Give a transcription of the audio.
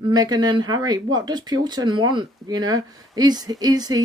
Meghan and Harry. What does Putin want? You know, is he